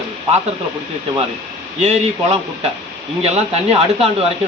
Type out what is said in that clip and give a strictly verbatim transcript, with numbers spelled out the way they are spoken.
பாத்திரத்தில் பிடிச்சி வச்ச மாதிரி ஏரி, குளம், குட்டை இங்கெல்லாம் தண்ணி அடுத்த ஆண்டு வரைக்கும்.